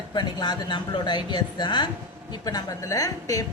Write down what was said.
பண்ணிக்கலாம். அது நம்மளோட ஐடியாஸ் தான். இப்போ நம்ம அதில் டேப்.